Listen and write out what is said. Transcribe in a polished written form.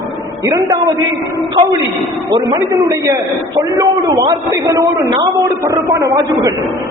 இரண்டாவது கௌலி, ஒரு மனிதனுடைய சொல்லோடு வார்த்தைகளோடு நாவோடு தொடர்பான வாஜிபுகள்.